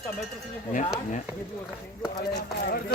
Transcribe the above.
Nie, nie. Nie było zasięgu, ale...